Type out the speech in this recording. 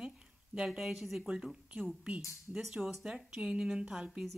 Delta H is equal to QP. This shows that change in enthalpy is